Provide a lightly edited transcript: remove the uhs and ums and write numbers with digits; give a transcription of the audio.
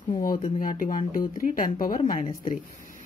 Move అవుతుంది కాబట్టి 1 2 3 10 power -3.